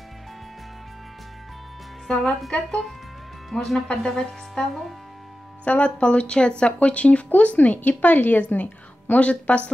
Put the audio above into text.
Салат готов. Можно подавать к столу. Салат получается очень вкусный и полезный. Может послужить.